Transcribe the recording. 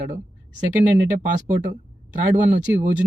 Second ఏంటంటే passport, third one వచ్చి original.